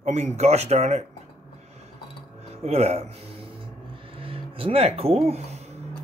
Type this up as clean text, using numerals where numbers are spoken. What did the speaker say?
I mean, gosh darn it. Look at that. Isn't that cool?